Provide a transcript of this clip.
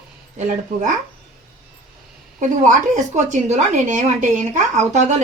ఎలడుపుగా కొద్దిగా వాటర్ వేసుకోవచ్చు ఇందులో. నేనేమంటే కనుక అవుతుందో.